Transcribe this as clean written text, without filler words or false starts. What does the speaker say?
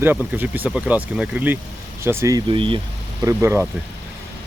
Дряпинка вже після покраски на крилі. Зараз я їду її прибирати.